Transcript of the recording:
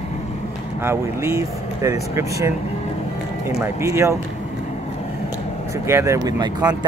I will leave the description in my video together with my contact.